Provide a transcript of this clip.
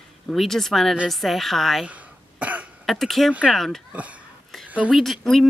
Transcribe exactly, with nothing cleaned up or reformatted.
We just wanted to say hi at the campground. But we we.